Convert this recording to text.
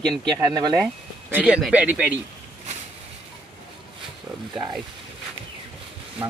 Chicken क्या खाने वाले हैं? Chicken peri peri. So guys.